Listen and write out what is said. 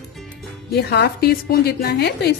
ये half tea spoon जितना है, तो इस